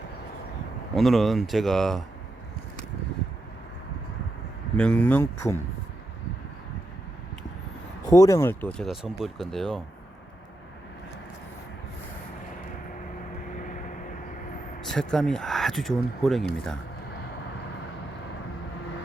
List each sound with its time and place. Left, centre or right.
0.9 s speech: centre
4.8 s speech: centre
8.1 s speech: centre
8.9 s speech: centre
13.6 s vehicle: left
14.8 s vehicle: centre
15.1 s speech: centre